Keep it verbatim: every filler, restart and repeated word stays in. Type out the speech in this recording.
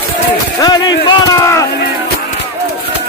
Ele embora!